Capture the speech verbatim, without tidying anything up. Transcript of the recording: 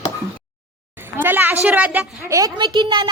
चला, आशीर्वाद द्या एकमेकींना.